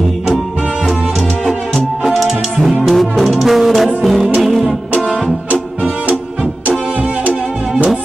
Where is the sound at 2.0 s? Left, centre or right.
Centre.